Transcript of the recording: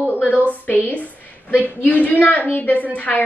Little space. Like, you do not need this entire